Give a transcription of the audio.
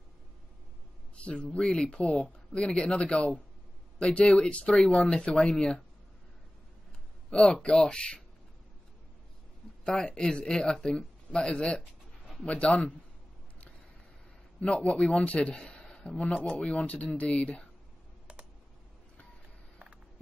This is really poor. They're going to get another goal. They do. It's 3-1 Lithuania. Oh, gosh. That is it, I think. That is it. We're done. Not what we wanted. Well, not what we wanted indeed.